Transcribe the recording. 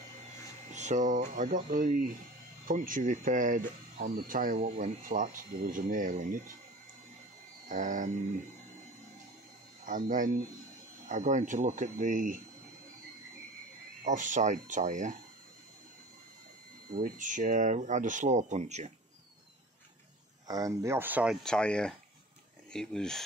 So I got the puncture repaired on the tyre what went flat. There was a nail in it. And then I'm going to look at the offside tyre, which had a slow puncture. And the offside tyre, it was